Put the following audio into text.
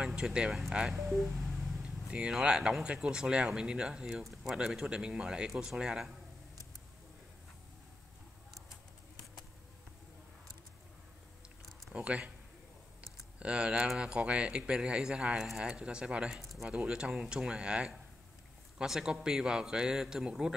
Chuyển tệp này đấy, thì nó lại đóng cái console của mình đi nữa. Thì các bạn đợi một chút để mình mở lại cái console đã. Ok, đang có cái Xperia XZ2 này đấy, chúng ta sẽ vào đây, vào bộ trong chung này đấy. Con sẽ copy vào cái thư mục root.